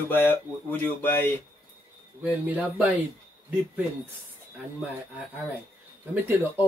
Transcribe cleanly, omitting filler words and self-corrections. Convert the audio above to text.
Would you buy? Well, me da buy it depends on my, alright. Let me tell you how.